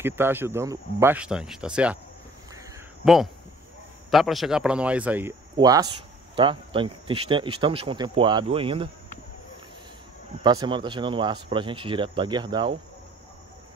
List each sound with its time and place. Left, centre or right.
0.0 s speech: centre
3.0 s speech: centre
10.4 s speech: centre